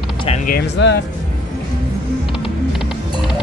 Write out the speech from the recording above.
10 games left.